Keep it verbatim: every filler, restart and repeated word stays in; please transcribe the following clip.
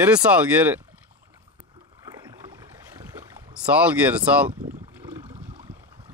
Geri sal geri. Sal geri sal.